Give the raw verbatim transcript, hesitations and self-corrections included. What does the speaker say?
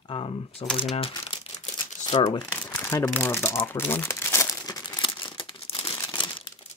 Um, so we're gonna start with kind of more of the awkward one.